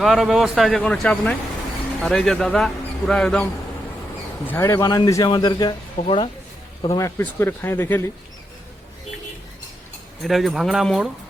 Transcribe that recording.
খাওয়ারও ব্যবস্থা আছে, কোনো চাপ নাই। আর এই যে দাদা পুরো একদম ঝাড়ে বানান দিছে আমাদেরকে পকোড়া। প্রথমে এক পিস করে খাইয়ে দেখেলি। এটা হচ্ছে ভাংড়া মোড়।